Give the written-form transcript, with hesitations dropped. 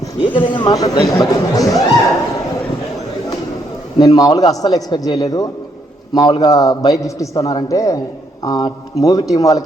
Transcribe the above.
నేను మామూలుగా అస్సలు ఎక్స్పెక్ట్ చేయలేదు. మామూలుగా బైక్ గిఫ్ట్ ఇస్తున్నారంటే మూవీ టీం వాళ్ళకి.